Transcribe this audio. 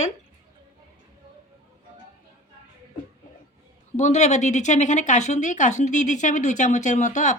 বন্ধুরা, এবার দিয়ে দিচ্ছি আমি এখানে কাসুন্দি। কাসুন্দি দিয়ে দিচ্ছি আমি 2 চামচের মতো।